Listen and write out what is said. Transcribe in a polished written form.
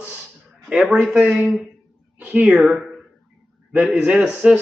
Everything here that is in a system.